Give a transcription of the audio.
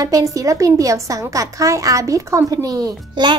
เป็นศิลปินเดี่ยวสังกัดค่ายอาร์บิทคอมพานีและ